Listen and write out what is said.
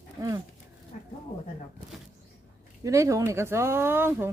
อืม อยู่ในถุงนี่ก็สองถุง